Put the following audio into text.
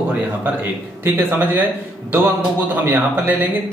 और यहाँ पर 1। ठीक है, समझ गए। दो अंकों को तो हम यहाँ पर ले लेंगे,